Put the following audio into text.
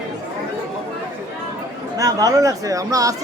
না, ভালো লাগছে, আমরা।